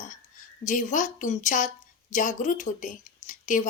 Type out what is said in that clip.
जेव्हा तुमच्यात जागृत होते, तेव्हा.